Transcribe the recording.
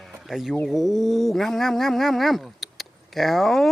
ได้อยู่โอ้งามงามงามงามงามแก้ว